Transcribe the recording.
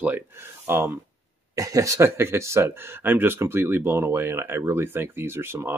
Plate. As like I said, I'm just completely blown away, and I really think these are some